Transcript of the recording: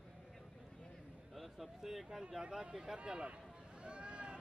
सबसे एखन ज्यादा केकर चलत?